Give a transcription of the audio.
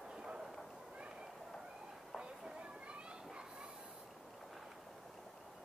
Allá se ve.